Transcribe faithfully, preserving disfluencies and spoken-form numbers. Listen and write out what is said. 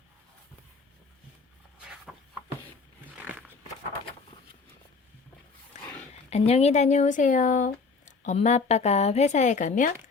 안녕히 다녀오세요. 엄마 아빠가 회사에 가면